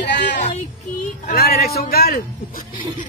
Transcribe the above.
Ala, nagsugal.